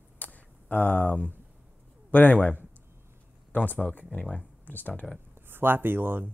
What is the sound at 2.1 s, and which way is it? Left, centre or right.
Speech, left.